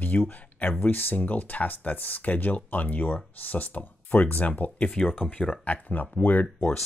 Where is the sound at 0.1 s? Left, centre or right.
Left.